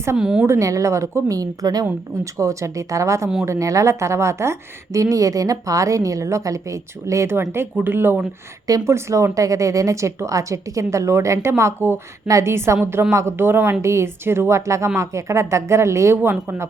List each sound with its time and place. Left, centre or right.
0.2 s a woman's voice: centre
0.4 s a woman's voice: right
2.4 s a woman's voice: right
7.8 s speech: right
8.9 s a woman's voice: right